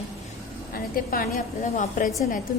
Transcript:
आणि ते पाणी आपल्याला वापरायचं नाही. तुम्ही.